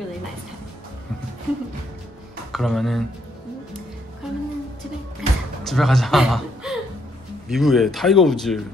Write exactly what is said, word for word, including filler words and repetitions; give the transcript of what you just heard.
Really nice time. 그러면은 그러면은 집에 가자. 집에 가자. 미국의 타이거 우즈.